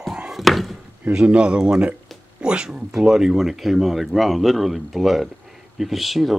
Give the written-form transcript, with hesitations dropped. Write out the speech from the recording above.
Here's another one that was bloody when it came out of the ground, literally bled. You can see the